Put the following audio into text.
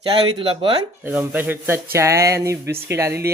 चाय हवी तुला पण? तर गंप्या शेटचा चाय आणि बिस्किट आलेली.